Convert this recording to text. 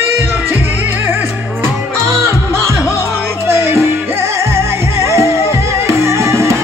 Tears on my whole face. Yeah, yeah.